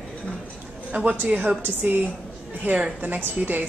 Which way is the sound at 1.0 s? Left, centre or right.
Right.